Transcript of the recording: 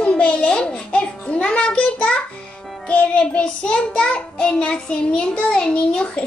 Un Belén es una maqueta que representa el nacimiento del niño Jesús.